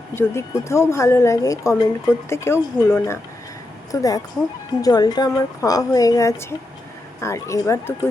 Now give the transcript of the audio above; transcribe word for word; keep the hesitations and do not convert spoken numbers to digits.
যদি কোথাও ভালো লাগে কমেন্ট করতে কেউ ভুলো না। তো দেখো জলটা আমার খাওয়া হয়ে গেছে, আর এবার তো।